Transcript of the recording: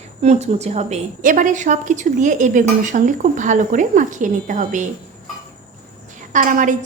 মুচমুচে হবে। এবারে সব কিছু দিয়ে এই বেগুনের সঙ্গে খুব ভালো করে মাখিয়ে নিতে হবে। আর আমার এই